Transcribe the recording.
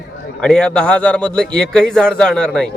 आणि या 10,000 मधलं एकही झाड जाणार नाही.